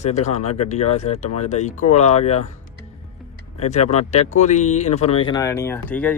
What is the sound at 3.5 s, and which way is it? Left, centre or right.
Speech, left.